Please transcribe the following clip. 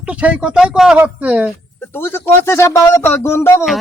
তো সেই কথাই কওয়া হচ্ছে। তুই যে করছিস আব্বা গন্ধ।